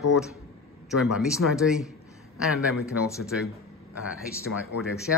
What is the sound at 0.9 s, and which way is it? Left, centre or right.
Speech, centre.